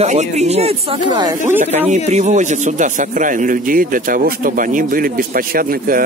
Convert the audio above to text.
Они приезжают с окраин. Так они привозят сюда с окраин людей для того, чтобы они были беспощадны к